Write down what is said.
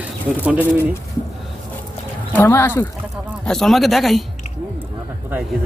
তুই কোনটা নিবি নি? শর্মা আসুক, হ্যাঁ শর্মাকে দেখাই। কোথায়?